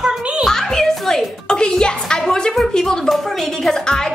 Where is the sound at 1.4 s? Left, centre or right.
Left.